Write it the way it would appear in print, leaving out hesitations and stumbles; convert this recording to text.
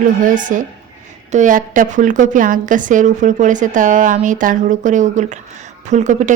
হয়েছে। তো একটা ফুলকপি আখ গাছের উপরে পড়েছে, তা আমি তাড়াহুড়ো করে ওগুলো ফুলকপিটা।